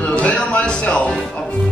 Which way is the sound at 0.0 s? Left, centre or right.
Left.